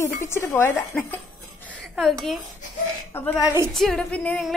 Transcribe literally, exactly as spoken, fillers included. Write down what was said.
ചിരിപ്പിച്ചിട്ട് പോയതാണ്. ഓക്കെ, അപ്പൊ ലിച്ചു ഇവിടെ പിന്നെ ഞങ്ങൾ.